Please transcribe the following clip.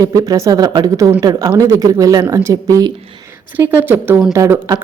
చెప్పి ప్రసాదరావు అడుగుతూ ఉంటాడు. అవని దగ్గరికి వెళ్ళాను అని చెప్పి శ్రీకర్ చెప్తూ ఉంటాడు.